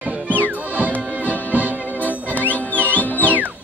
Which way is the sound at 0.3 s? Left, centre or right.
Right.